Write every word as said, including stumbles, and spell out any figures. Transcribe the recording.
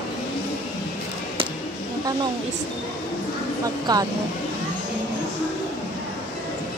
Ang tanong is, magkano?